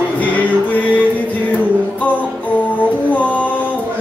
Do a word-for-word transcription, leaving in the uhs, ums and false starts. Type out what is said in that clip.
Here with you, oh, oh, oh.